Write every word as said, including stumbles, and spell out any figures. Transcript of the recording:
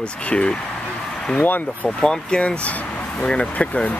Was cute. Wonderful pumpkins. We're gonna pick a